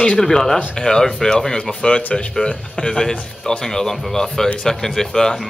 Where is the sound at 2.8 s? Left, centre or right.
Left.